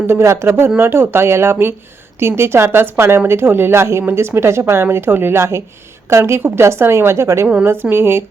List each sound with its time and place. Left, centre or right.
0.1 s a woman's voice: right
7.6 s a woman's voice: right